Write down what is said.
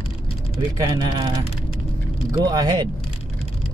We can go ahead.